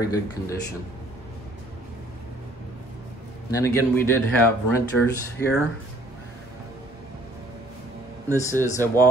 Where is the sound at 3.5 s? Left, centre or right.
Centre.